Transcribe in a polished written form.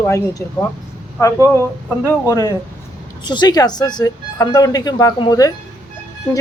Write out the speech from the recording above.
வாங்கி வச்சுருக்கோம். அப்போது வந்து ஒரு சுசுகி அசஸ் அந்த வண்டிக்கும் பார்க்கும்போது.